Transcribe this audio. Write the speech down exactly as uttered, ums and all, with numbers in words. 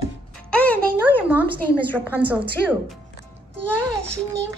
And I know your mom's name is Rapunzel too. Yeah, she named